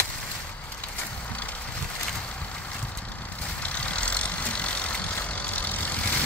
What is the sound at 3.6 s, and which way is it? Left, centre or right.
Vehicle, left.